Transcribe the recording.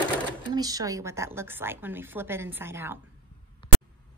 Let me show you what that looks like when we flip it inside out.